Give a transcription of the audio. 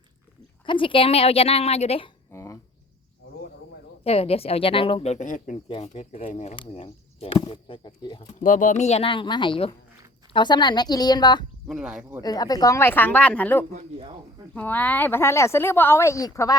คันสิแกงแม่เอายานางมาอยู่เด้ อ๋อ เออเดี๋ยวสิเอายานางลง เดี๋ยวจะเฮ็ดเป็นแกงเผ็ดก็ได้แม่ว่าเป็นหยังแกงเผ็ดใส่กะทิเอา บ่มียานางมาให้อยู่ เอาสำนันแม่อีเลียนบ่ มันหลายโพด เออเอาไปกองไว้ข้างบ้านหันลูก คนเดียว โอ้ยบ่ทันแล้วสลือบ่เอาไว้อีกเพราะว่า